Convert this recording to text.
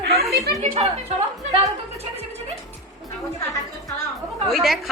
ওই দেখ।